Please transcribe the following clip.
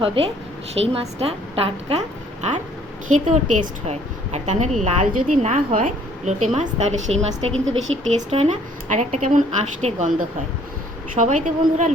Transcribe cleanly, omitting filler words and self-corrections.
হবে সেই মাছটা টাটকা আর খেতেও টেস্ট হয়। আর তাহলে লাল যদি না হয় লোটে মাছ, তাহলে সেই মাছটা কিন্তু বেশি টেস্ট হয় না, আর একটা কেমন আষ্টে গন্ধ হয়। সবাই তো বন্ধুরা।